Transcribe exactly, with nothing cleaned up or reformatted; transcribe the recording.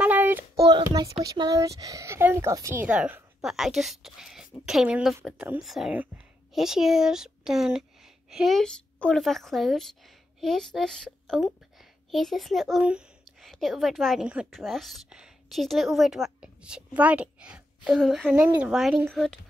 Squishmallows, all of my Squishmallows. I only got a few though, but I just came in love with them. So here she is. Then here's all of her clothes. Here's this, oh, here's this little, little Red Riding Hood dress. She's Little Red Ri- Riding, um, her name is Riding Hood.